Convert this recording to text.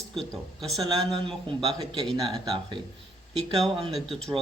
Ko to. Kasalanan mo kung bakit ka inaatake. Ikaw ang nagtutroll.